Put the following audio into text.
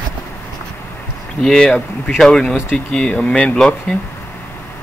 ये पेशावर यूनिवर्सिटी की main block है।